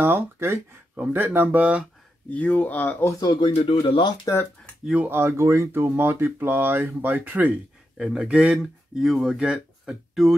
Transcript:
Now, okay, from that number, you are also going to do the last step. You are going to multiply by 3. And again, you will get a two.